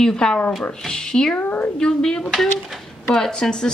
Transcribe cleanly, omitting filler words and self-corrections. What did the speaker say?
Power over here, you'll be able to, but since this